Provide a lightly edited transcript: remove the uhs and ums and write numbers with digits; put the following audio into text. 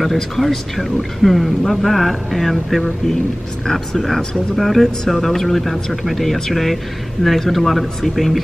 Brother's car's towed. Love that. And they were being just absolute assholes about it. So that was a really bad start to my day yesterday. And then I spent a lot of it sleeping.